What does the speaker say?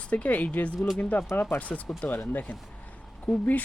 থেকে এই ড্রেসগুলো কিন্তু আপনারা পারচেস করতে পারেন। দেখেন খুবই